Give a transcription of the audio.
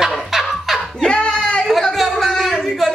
Yeah, I can't believe you got